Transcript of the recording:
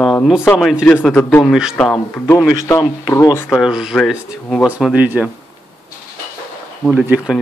Ну, самое интересное, это донный штамп. Донный штамп просто жесть. У вас, смотрите. Ну, для тех, кто не